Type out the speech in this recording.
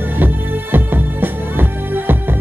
(no speech)